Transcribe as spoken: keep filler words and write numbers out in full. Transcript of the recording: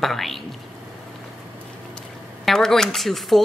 Combine. Now we're going to fold.